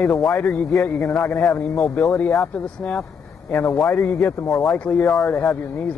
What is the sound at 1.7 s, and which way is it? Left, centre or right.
Speech, left.